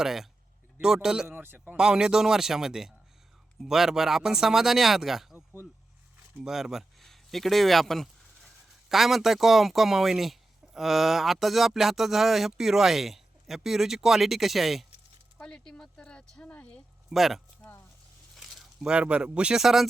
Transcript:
आहे टोटल 1.75 वर्षामध्ये. बर बर, आपण समाधानी आहात का? फुल. बर बर, इकडे येऊया आपण. काय म्हणताय कॉमा वहिनी, आता जो आपल्या हातात ह्या पिरो आहे, ह्या पिरोची क्वालिटी कशी आहे? क्वालिटी मात्र छान आहे. बरं. हा. बर बर, भुसे सरांचं.